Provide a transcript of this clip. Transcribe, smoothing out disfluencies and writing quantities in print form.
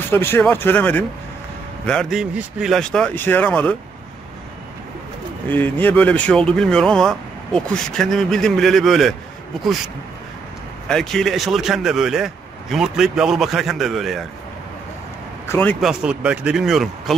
Kuşta bir şey var, çözemedim. Verdiğim hiçbir ilaçta işe yaramadı. Niye böyle bir şey oldu bilmiyorum ama o kuş kendimi bildim bileli böyle. Bu kuş erkeğiyle eş alırken de böyle, yumurtlayıp yavru bakarken de böyle yani. Kronik bir hastalık belki de, bilmiyorum.